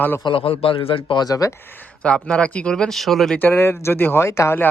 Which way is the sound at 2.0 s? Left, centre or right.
Centre.